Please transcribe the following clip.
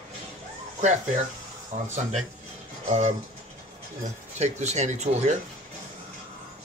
Craft fair on Sunday. I'm gonna take this handy tool here.